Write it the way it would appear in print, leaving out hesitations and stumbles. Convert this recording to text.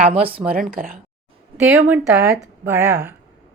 नामस्मरण करा. देव म्हणतात, बाळा.